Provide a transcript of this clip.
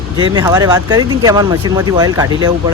જે મેં સવારે વાત કરી હતી કે અમારા મશીનમાંથી ઓઇલ કાઢી લેવું પડે.